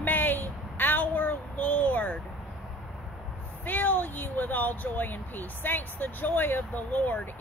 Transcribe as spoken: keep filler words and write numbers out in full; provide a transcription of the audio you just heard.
May our Lord fill you with all joy and peace. Saints, the joy of the Lord